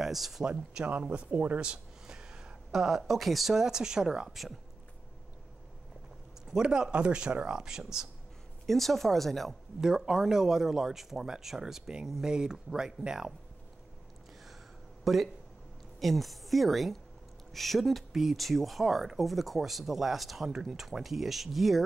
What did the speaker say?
Guys flood John with orders. Okay, so that's a shutter option. What about other shutter options? Insofar as I know, there are no other large format shutters being made right now. But it, in theory, shouldn't be too hard. Over the course of the last 120-ish years,